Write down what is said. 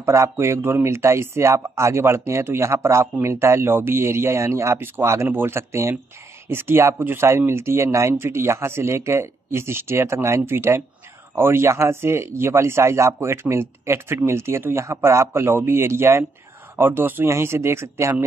पर आपको एक डोर मिलता है, इससे आप आगे बढ़ते हैं तो यहाँ पर आपको मिलता है लॉबी एरिया, यानी आप इसको आंगन बोल सकते हैं। इसकी आपको जो साइज़ मिलती है 9 फीट, यहाँ से लेकर इस स्टेयर तक 9 फीट है और यहाँ से ये वाली साइज़ आपको 8 फीट मिलती है। तो यहाँ पर आपका लॉबी एरिया है। और दोस्तों यहीं से देख सकते हैं हमने।